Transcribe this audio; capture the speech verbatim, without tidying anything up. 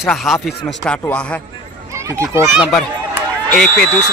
दूसरा हाफ इसमें स्टार्ट हुआ है क्योंकि कोर्ट नंबर एक पे दूसरा।